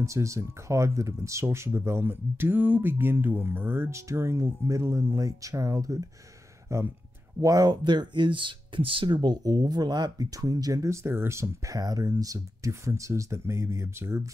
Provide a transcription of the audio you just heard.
Differences in cognitive and social development do begin to emerge during middle and late childhood. While there is considerable overlap between genders, there are some patterns of differences that may be observed.